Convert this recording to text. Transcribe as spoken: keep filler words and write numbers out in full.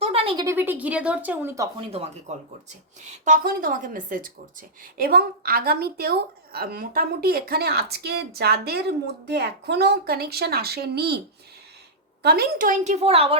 Negativity ঘিরে ধরছে, উনি তখনই তোমাকে কল করছে, তখনই তোমাকে মেসেজ করছে। এবং আগামীতেও মোটামুটি এখানে আজকে যাদের মধ্যে এখনও কানেকশন আসেনি, coming twenty four hour.